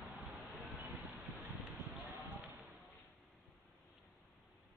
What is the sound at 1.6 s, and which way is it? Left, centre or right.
Clip-clop, right.